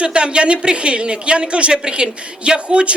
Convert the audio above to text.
Там я не прихильник, я не кажу, що я прихильник. Я хочу.